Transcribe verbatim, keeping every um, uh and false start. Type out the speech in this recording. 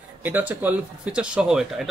এটা হচ্ছে calling feature সহ এটা। এটা।